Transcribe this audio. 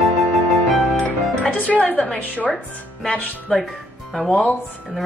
I just realized that my shorts match like my walls and the